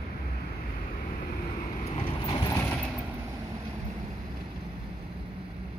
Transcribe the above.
(no speech)